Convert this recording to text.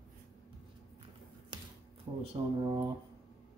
Pull the cylinder off.